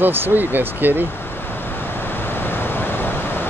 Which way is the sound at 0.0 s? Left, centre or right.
Right.